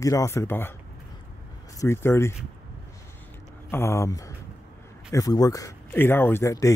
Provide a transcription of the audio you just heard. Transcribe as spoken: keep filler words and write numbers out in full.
Get off at about three thirty. Um, if we work eight hours that day.